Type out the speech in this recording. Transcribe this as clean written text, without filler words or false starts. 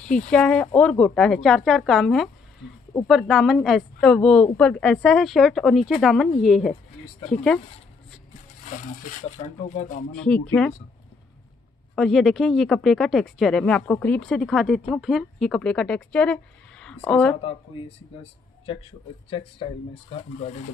शीशा है और गोटा है, चार चार काम है। ऊपर दामन वो ऊपर ऐसा है शर्ट और नीचे दामन ये है, ठीक है। इसका फ्रंट होगा दामन, ठीक है। और ये देखें, ये कपड़े का टेक्सचर है, मैं आपको करीब से दिखा देती हूँ। फिर ये कपड़े का टेक्सचर है और आपको ये सीधा चेक स्टाइल में इसका एम्ब्रॉयडरी।